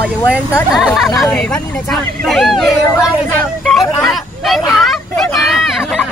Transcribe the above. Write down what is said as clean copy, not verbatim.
Về quê ăn Tết rồi. Đời bánh này sao? Tình yêu anh sao? Tiếp.